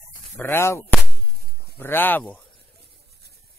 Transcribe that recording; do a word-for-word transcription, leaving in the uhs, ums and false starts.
Bravo. Bravo.